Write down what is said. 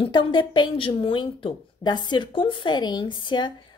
Então, depende muito da circunferência.